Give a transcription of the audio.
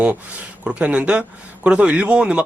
그렇게 했는데 그래서 일본 음악.